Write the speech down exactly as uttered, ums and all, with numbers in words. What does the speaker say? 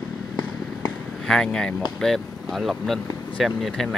Hai ngày một đêm ở Lộc Ninh xem như thế nào.